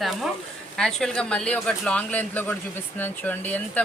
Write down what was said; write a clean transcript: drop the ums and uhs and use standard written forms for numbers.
Actual గా మళ్ళీ ఒకటి లాంగ్ లెంత్ లో కూడా చూపిస్తున్నాను చూడండి, ఎంత.